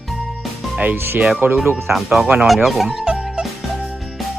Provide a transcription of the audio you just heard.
ไอเชียก็ลูกๆ3ตัวก็นอนอยู่ครับผม